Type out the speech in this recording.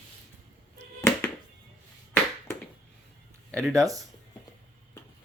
Adidas.